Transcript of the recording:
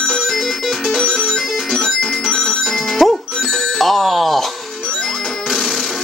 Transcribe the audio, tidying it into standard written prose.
Woo! Oh!